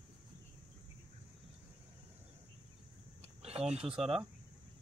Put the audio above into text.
Sound చూసారా?